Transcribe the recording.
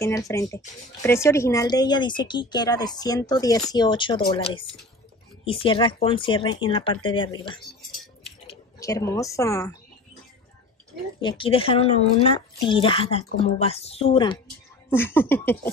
Tiene al frente. Precio original de ella dice aquí que era de $118. Y cierra con cierre en la parte de arriba. ¡Qué hermosa! Y aquí dejaron a una tirada como basura.